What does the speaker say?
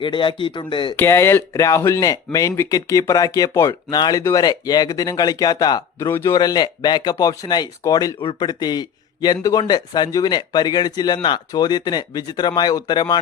ഇടയാക്കിയിട്ടുണ്ട്. KL രാഹുലിനെ main wicket കീപ്പറാക്കിയപ്പോൾ നാളിതുവരെ ഏകദിനം കളിക്കാത്ത ധ്രുവ് ജൂറലിനെ ബാക്കപ്പ് ഓപ്ഷനായി സ്ക്വാഡിൽ ഉൾപ്പെടുത്തി. എന്തുകൊണ്ട് സഞ്ജുവിനെ പരിഗണിച്ചില്ലെന്ന ചോദ്യത്തിന് വിചിത്രമായ ഉത്തരമാണ്.